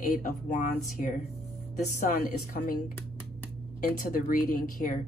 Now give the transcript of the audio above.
Eight of Wands here. The sun is coming into the reading here.